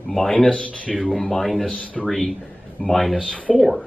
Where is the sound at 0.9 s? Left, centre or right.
Centre.